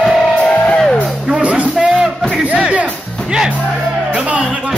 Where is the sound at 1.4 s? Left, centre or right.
Right.